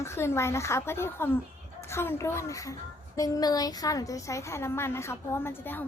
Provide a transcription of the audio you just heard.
คืนไว้นะคะ เพื่อที่ความข้าวมันร่วนนะคะหนึ่งเนยค่ะหนูจะใช้แทนน้ำมันนะคะ เพราะว่ามันจะได้หอม